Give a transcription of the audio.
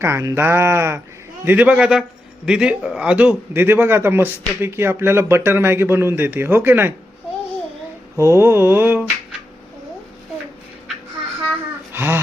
कांदा. दीदी बघ आता, दीदी, आदू, दीदी बघ आता मस्तपैकी आपल्याला बटर मॅगी बनवून देते, हो की नाही? हो. हा.